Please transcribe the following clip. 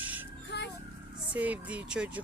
Sevdiği çocuk.